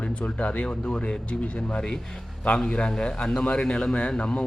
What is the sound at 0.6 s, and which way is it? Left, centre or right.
A man's voice, left.